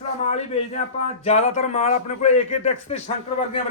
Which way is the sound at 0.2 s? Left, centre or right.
Centre.